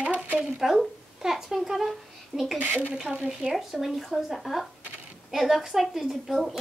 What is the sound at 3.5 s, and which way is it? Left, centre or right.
Speech, centre.